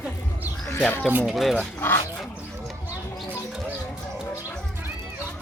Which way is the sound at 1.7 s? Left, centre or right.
Left.